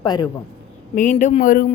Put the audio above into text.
பருவம். மீண்டும் ஒரு.